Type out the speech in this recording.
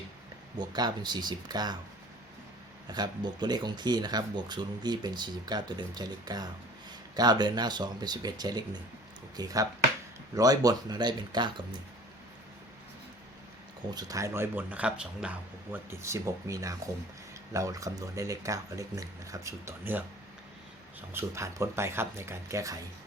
บวก 9 เป็น 49 นะครับ บวกตัวเลขคงที่นะครับ บวก0คงที่เป็น 49 ตัวเดิมใช้เลข 9 9 เดินหน้า 2 เป็น 11 ใช้เลข 1 โอเคครับร้อยบนเราได้เป็น 9 กับ 1 โค้งสุดท้ายร้อยบนนะครับ 2 ดาว6งวดติด 16 มีนาคม เราคำนวณได้เลข 9 กับเลข 1 นะครับ สูตรต่อเนื่อง 2 สูตรผ่านพ้นไปครับในการแก้ไข